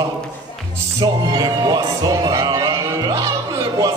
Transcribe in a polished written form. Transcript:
Sont les poissons, I love les poissons.